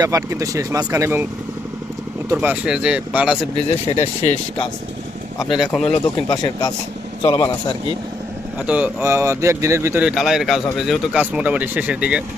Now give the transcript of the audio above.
Part কিন্তু শেষ, মাঝখানে এবং উত্তর পাশের যে পাড় আছে ব্রিজের সেটা শেষ কাজ। আপনার এখন হলো দক্ষিণ পাশের কাজ চলমান আছে আর কি। হয়তো দু একদিনের ভিতরে ঢালাইয়ের কাজ হবে, যেহেতু কাজ মোটামুটি শেষের দিকে।